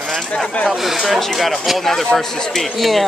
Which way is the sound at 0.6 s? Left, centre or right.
Centre.